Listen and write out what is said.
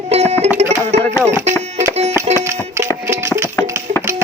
এটা পারে কেউ?